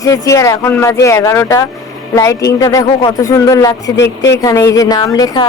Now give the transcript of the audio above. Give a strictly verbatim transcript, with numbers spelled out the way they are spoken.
এসেছি আর এখন বাজে এগারোটা। লাইটিংটা দেখো কত সুন্দর লাগছে দেখতে। এখানে এই যে নাম লেখা।